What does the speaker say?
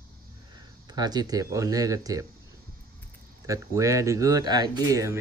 Positive or negative. That's very good idea.